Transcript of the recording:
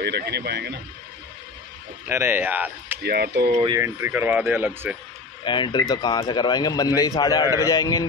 रख ही नहीं पाएंगे ना। अरे यार, या तो ये एंट्री करवा दे अलग से। एंट्री तो कहाँ से करवाएंगे, बंदे ही 8:30 बजे आएंगे।